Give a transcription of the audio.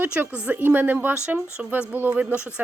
Листочок з іменем вашим, щоб вас було видно, що це.